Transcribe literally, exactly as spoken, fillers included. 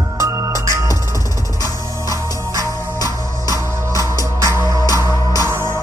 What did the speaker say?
(no speech)